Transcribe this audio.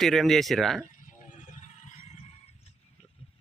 28 చేసిర్రా?